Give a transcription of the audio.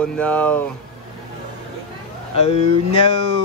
No. Oh no.